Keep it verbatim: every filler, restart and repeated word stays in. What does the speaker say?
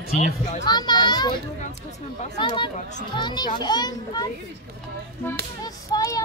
Tief. Mama, Ich wollte nur ganz kurz mit dem Basti noch quatschen. Kann ich irgendwas das Feuer?